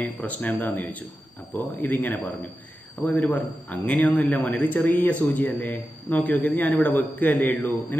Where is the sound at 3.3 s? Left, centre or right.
Centre.